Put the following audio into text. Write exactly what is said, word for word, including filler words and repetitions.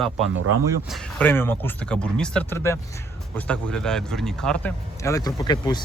Панорамою. Преміум акустика Burmester три D. Ось так виглядають дверні карти. Електропакет по усій.